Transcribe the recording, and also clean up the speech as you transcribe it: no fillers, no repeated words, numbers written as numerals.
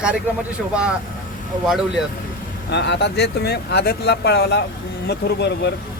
कार्यक्रमाची शोभा वाढवली असती. आता जे तुम्ही आदतला पळावला मथुर बरोबर.